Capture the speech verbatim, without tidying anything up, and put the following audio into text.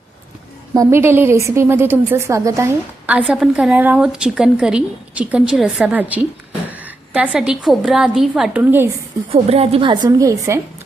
Mummy daily रेसिपीमध्ये तुमचं स्वागत आहे. आज आपण करणार आहोत चिकन करी, चिकनची रस्सा भाजी. त्यासाठी खोबरं आधी वाटून घ्यायचं, खोबरं आधी भाजून घ्यायचं आहे.